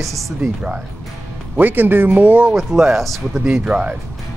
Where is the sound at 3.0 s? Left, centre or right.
Centre.